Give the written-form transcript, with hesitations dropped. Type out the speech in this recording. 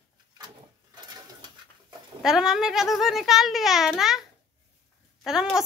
तेरा मम्मी का दूध निकाल लिया है ना? तेरा।